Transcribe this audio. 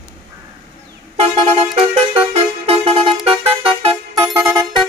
(no speech)